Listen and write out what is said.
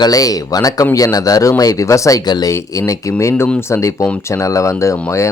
வணக்கம் எனது அருமை விவசாயிகளே, இன்னைக்கு மீண்டும் சந்திப்போம் சேனலில் வந்து.